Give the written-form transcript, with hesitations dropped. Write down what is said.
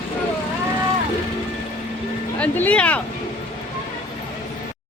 અંજલિ, આવ.